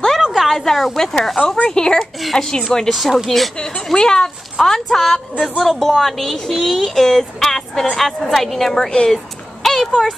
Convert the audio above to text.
Little guys that are with her over here, as she's going to show you. We have on top this little blondie. He is Aspen, and Aspen's ID number is A4.